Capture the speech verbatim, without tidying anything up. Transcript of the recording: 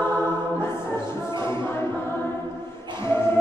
My special on my mind.